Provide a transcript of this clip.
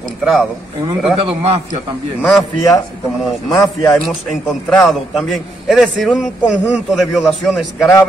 Encontrado. Hemos encontrado mafia también. Mafia, como mafia hemos encontrado también. Es decir, un conjunto de violaciones graves.